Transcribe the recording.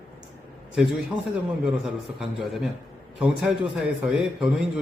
제주 형사전문 변호사로서 강조하자면 경찰 조사에서의 변호인